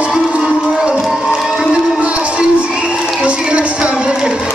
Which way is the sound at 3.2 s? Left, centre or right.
Right.